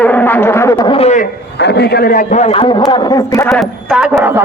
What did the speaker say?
মাংস খাবো দুপুরে, আর বিকালের এক ভাই আমি তা করা।